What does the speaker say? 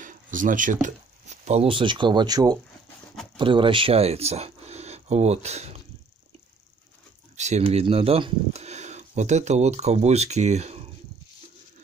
Значит, полосочка во что превращается. Вот. Всем видно, да? Вот это вот ковбойские.